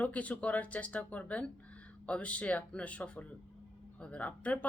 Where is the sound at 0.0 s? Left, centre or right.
Centre.